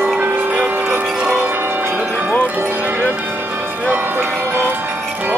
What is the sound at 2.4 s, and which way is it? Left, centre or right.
Music, right.